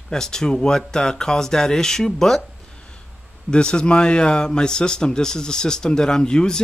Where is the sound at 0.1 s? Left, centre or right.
Centre.